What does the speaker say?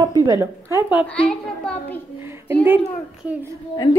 ፓፒ በለው። Hi ፓፒ። እንዴት?